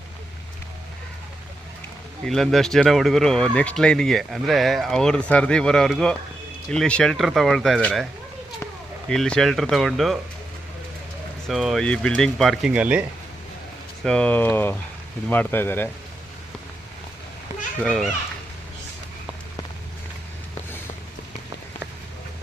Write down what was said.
ಇಲ್ಲೊಂದಷ್ಟು ಜನ ಹುಡುಗರು ನೆಕ್ಸ್ಟ್ ಲೈನಿಗೆ, ಅಂದರೆ ಅವ್ರ ಸರದಿ ಬರೋವರೆಗೂ ಇಲ್ಲಿ ಶೆಲ್ಟ್ರ್ ತಗೊಳ್ತಾ ಇದ್ದಾರೆ. ಇಲ್ಲಿ ಶೆಲ್ಟ್ರ್ ತಗೊಂಡು, ಸೊ ಈ ಬಿಲ್ಡಿಂಗ್ ಪಾರ್ಕಿಂಗಲ್ಲಿ ಸೊ ಇದು ಮಾಡ್ತಾ ಇದ್ದಾರೆ. ಸೊ.